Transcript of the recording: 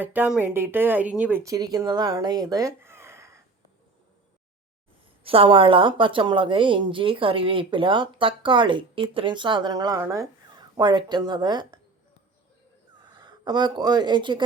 വഴറ്റാൻ വേണ്ടിയിട്ട് അരിഞ്ഞ് വെച്ചിരിക്കുന്നതാണ് ഇത്. സവാള, പച്ചമുളക്, ഇഞ്ചി, കറിവേപ്പില, തക്കാളി, ഇത്രയും സാധനങ്ങളാണ് വഴറ്റുന്നത്. അപ്പോൾ ചിക്കൻ.